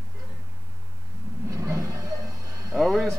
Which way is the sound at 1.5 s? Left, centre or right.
Right.